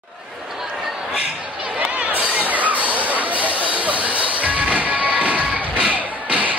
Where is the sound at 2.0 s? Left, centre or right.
Right.